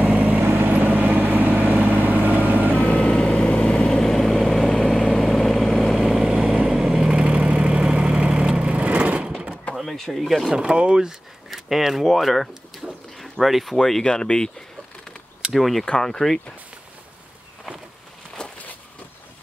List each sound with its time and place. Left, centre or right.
0.4 s vehicle: right
2.7 s vehicle: left
3.0 s vehicle: centre
4.0 s vehicle: centre
5.9 s vehicle: centre
9.8 s door: centre
10.5 s speech: centre
12.8 s a sound: centre
13.2 s speech: centre
15.5 s speech: centre
18.4 s a sound: centre